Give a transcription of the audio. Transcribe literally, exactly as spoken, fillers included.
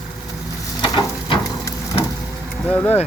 เริ่มเลย.